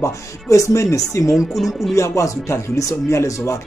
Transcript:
Esimeni nesimo uNkulunkulu uyakwazi ukuthi adlulise umyalezo wakhe.